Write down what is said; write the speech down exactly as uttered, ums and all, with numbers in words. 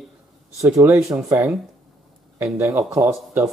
circulation fan, and then of course the